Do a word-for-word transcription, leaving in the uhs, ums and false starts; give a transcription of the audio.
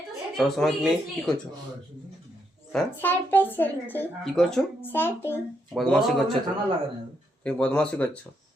সব সময় তুমি কি করছো? হ্যাঁ, কি করছো? বদমাশি করছো তুমি। তুমি বদমাশি করছো।